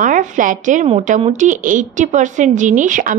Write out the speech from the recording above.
আমার ফ্ল্যাটের মোটামুটি 80% জিনিস আমি